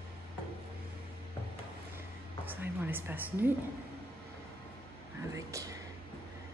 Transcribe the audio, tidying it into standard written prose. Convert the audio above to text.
Nous arrivons à l'espace nuit avec